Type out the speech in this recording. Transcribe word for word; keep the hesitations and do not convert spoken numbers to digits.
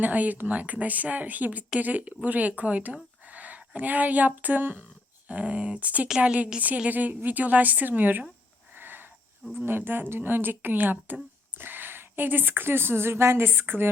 Ayırdım arkadaşlar. Hibritleri buraya koydum. Hani her yaptığım e, çiçeklerle ilgili şeyleri videolaştırmıyorum. Bunları da dün önceki gün yaptım. Evde sıkılıyorsunuzdur. Ben de sıkılıyorum.